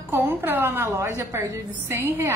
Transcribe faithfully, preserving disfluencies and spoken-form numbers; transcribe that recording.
Compra lá na loja a partir de cem reais.